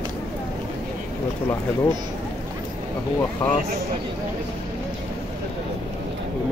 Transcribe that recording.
كما تلاحظون فهو خاص.